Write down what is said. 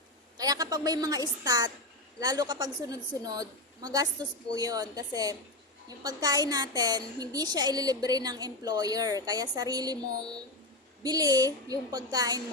Kaya kapag may mga stat, lalo kapag sunod-sunod, magastos po yon kasi yung pagkain natin, hindi siya ililibre ng employer. Kaya sarili mong bili yung pagkain mo.